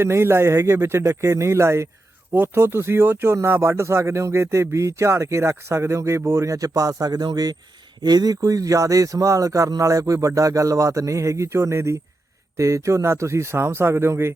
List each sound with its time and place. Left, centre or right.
0.0 s speech: right